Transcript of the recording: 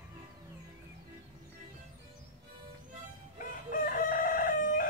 (no speech)